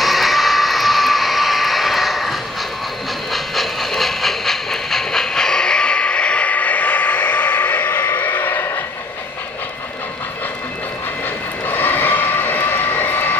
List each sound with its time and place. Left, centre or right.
0.0 s vehicle: centre
3.3 s train: centre; by 8.8 s left
11.6 s a sound: left